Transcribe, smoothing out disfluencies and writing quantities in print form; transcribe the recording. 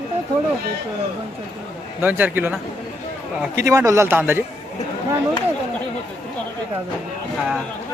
थोडं होतं, 2-4 kilo. 2-4 kilo ना? किती भांडवल झालं होतं अंदाजे? भांडवल काय त्याला? 1000. हा.